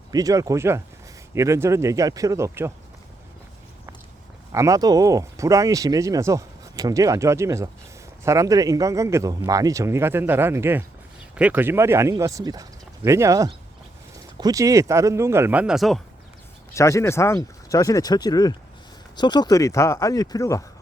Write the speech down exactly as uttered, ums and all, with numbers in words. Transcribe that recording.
비주얼 고주알 이런저런 얘기할 필요도 없죠. 아마도 불황이 심해지면서 경제가 안 좋아지면서 사람들의 인간관계도 많이 정리가 된다라는 게 그게 거짓말이 아닌 것 같습니다. 왜냐? 굳이 다른 누군가를 만나서 자신의 상황, 자신의 처지를 속속들이 다 알릴 필요가